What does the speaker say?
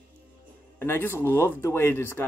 And I just love the way this guy